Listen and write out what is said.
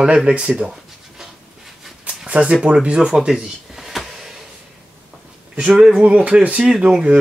Enlève l'excédent. Ça c'est pour le Biso Fantasy. Je vais vous montrer aussi, donc.